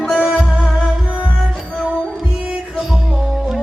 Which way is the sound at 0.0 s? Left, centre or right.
Centre.